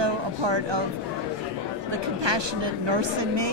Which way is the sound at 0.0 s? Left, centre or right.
Right.